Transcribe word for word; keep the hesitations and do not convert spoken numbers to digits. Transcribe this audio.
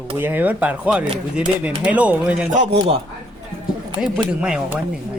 กูอยากให้มันปาดคอเลยกูจะเล่นเล่นไฮโลมันเป็นยัง ข้อมูบ่ เฮ้ยบ่ดึงไม่ออกวันหนึ่ง